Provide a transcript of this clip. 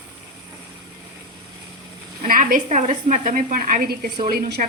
અને આ બેસતા વર્ષમાં તમે પણ આવી રીતે સોળીનું શાક.